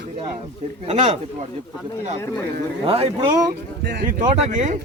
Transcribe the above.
అన్నా, ఇప్పుడు ఈ తోటకి.